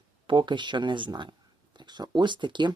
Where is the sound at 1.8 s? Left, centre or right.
Right.